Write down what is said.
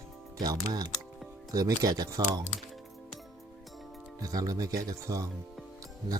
แจ๋วมาก เลยไม่แกะจากซอง นะครับเลยไม่แกะจากซอง นะ